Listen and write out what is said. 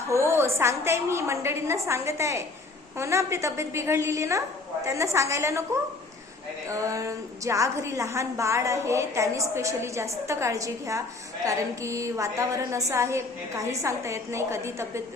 हो, सांगताय मी, मंडळींना सांगत आहे. हो ना, आपली तब्येत बिघडलेली ना, त्यांना सांगायला नको. ज्या घरी लहान बाळ आहे त्यांनी स्पेशली जास्त काळजी घ्या, कारण की वातावरण असं आहे, काही सांगता येत नाही कधी तब्येत.